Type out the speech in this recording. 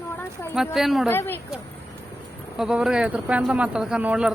ಮತ್ತೇನ್ ಮಾಡೋದು? ಒಬ್ಬೊಬ್ರಿಗೆ 50 ರೂಪಾಯಿ ಅಂತ ಮತ್ತೆ ಅದಕ್ಕೆ ನೋಡ್ಲಾರ್ದ.